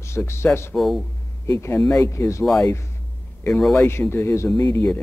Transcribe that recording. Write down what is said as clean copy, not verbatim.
Successful he can make his life in relation to his immediate.